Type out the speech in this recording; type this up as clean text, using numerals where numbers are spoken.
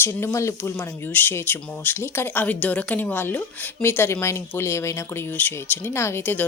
చెండుమల్లి పూలు మనం యూజ్ చేయొచ్చు మోస్ట్లీ, కానీ అవి దొరకని వాళ్ళు మిగతా రిమైనింగ్ పూలు ఏవైనా కూడా యూజ్ చేయొచ్చండి. నాకైతే.